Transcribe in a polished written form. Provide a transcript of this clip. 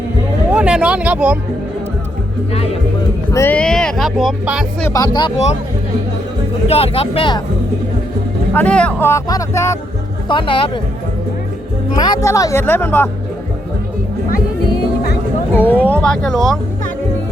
โอ้แน่นอนครับผม นี่ครับผมปาซื้อบัตรครับผม สุดยอดครับแม่ อันนี้ออกมาตั้งแต่ตอนไหนครับเนี่ย มาแต่101เลยมันบ่ มาอยู่นี่อยู่บาง โอ้บางจะหลวง บ้านอยู่นี่